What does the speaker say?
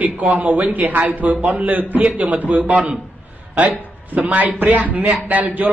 គេកោះមកវិញ គេហៅធ្វើបុណ្យ លើកធាតុយកមកធ្វើបុណ្យ។ ហើយសម័យព្រះ អ្នកដែលយល់